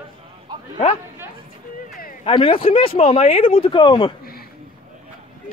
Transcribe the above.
Huh? Hij heeft me net gemist, man. Hij had eerder moeten komen.